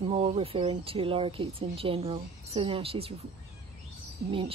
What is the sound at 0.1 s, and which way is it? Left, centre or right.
Speech, right.